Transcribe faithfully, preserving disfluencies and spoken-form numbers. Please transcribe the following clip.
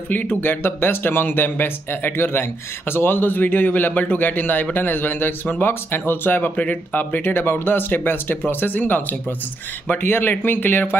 To get the best among them best at your rank. So all those video you will able to get in the I button as well in the description box, and also I have updated updated about the step by step process in counseling process. But here let me clarify.